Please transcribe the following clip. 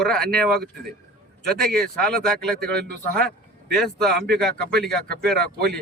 ಅನ್ಯಾಯವಾಗುತ್ತಿದೆ. ಜೊತೆಗೆ ಸಾಲ ದಾಖಲಾತಿಗಳಲ್ಲೂ ಸಹ ಬೇಸ್ತ, ಅಂಬಿಗ, ಕಬ್ಬಲಿಗ, ಕಬ್ಬೇರ, ಕೋಲಿ.